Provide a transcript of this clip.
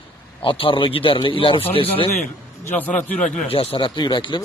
Atarlı, giderli, ileri vitesli. Değil. Cesaretli yürekli. Cesaretli yürekli.